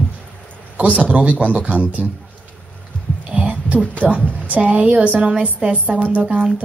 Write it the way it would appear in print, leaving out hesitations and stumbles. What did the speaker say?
Cosa provi quando canti? Tutto, cioè io sono me stessa quando canto.